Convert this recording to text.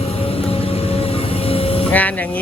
งานอย่างนี้